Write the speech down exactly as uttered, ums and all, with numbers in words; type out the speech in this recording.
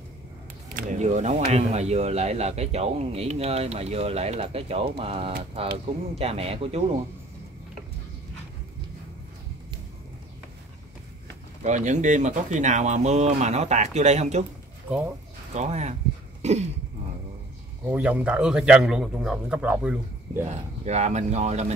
Vừa nấu ăn mà vừa lại là cái chỗ nghỉ ngơi, mà vừa lại là cái chỗ mà thờ cúng cha mẹ của chú luôn. Rồi những đêm mà có khi nào mà mưa mà nó tạt vô đây không chú? Có. Có ha. Cô dòng tạt ướt hết chân luôn, tôi ngồi cũng cấp lột đi luôn. Dạ. Rồi mình ngồi là mình.